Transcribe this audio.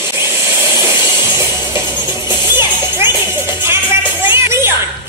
We have to break into the Pack Rat lair. Leon.